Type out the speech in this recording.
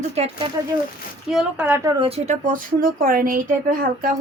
ক্যাটকাটা যে ইয়েলো কালারটা রয়েছে এটা পছন্দ করেন, এই টাইপের হালকা।